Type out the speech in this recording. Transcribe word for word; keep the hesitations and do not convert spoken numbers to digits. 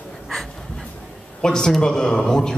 I'd like to sing about the Milwaukee.